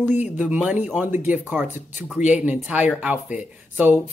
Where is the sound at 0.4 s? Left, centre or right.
Centre.